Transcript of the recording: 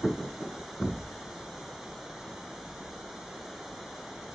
(no speech)